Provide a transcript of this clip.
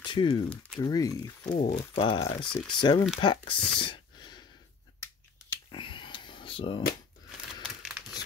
2, 3, 4, 5, 6, 7 packs. So let's